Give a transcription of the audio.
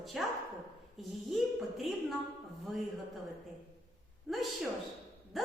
Спочатку її потрібно виготовити. Ну що ж, до